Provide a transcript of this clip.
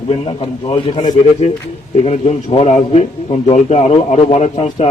না, কারণ জল যেখানে বেড়েছে এখানে যখন ঝড় আসবে তখন জলটা আরো আরো বাড়ার চান্সটা।